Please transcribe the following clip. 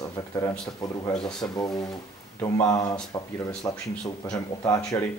Ve kterém jste podruhé za sebou doma s papírově slabším soupeřem otáčeli.